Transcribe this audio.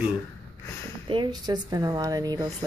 There's just been a lot of needles.